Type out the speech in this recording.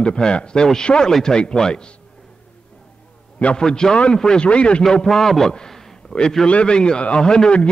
To pass. They will shortly take place. Now for John, for his readers, no problem. If you're living 100